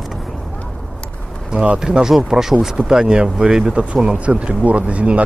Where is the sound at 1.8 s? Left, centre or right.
Centre.